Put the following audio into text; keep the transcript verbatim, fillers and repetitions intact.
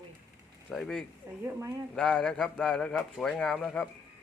ใส่ไปอีก ใส่เยอะไหมอะ ได้แล้วครับได้แล้วครับ สวยงามแล้วครับ